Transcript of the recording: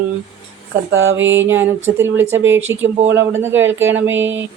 കർത്താവേ, ഞാൻ ഉച്ചത്തിൽ വിളിച്ചപേക്ഷിക്കുമ്പോൾ അവിടുന്ന് കേൾക്കണമേ.